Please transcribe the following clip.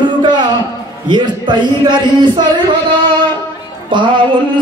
यस्तै गरी सर्वदा पाउन्।